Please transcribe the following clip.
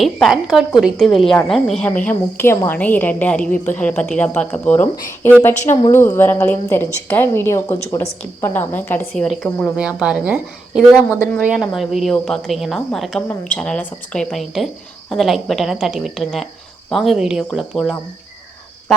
Pan card குறித்து வெளியான மிக மிக முக்கியமான இரண்டு அறிவிப்புகள் பற்றி தான் பார்க்க போகிறோம். இதை பற்றின முழு விவரங்களையும் தெரிஞ்சுக்க வீடியோ கொஞ்சம் கூட ஸ்கிப் பண்ணாமல் கடைசி வரைக்கும் முழுமையாக பாருங்கள். இதுதான் முதன்முறையாக நம்ம வீடியோ பார்க்குறீங்கன்னா மறக்காமல் நம்ம சேனலை சப்ஸ்கிரைப் பண்ணிவிட்டு அந்த லைக் பட்டனை தட்டி விட்டுருங்க. வாங்க வீடியோக்குள்ளே போகலாம்.